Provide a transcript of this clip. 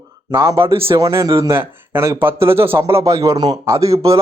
நான் பாட்டுக்கு சிவனேன்னு இருந்தேன். எனக்கு 10 லட்சம் சம்பள பாக்கி வரணும், அதுக்கு பதிலாக.